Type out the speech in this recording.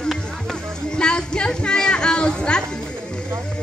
Klaus Kirchmeier aus Watten.